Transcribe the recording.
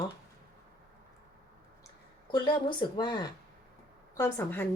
คุณเริ่มรู้สึกว่า ความสัมพันธ์